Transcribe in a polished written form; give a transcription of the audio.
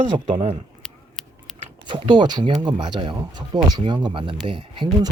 속도는 속도가 중요한 건 맞아요. 속도가 중요한 건 맞는데 행군